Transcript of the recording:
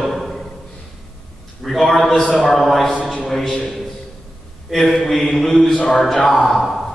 Regardless of our life situations, if we lose our job,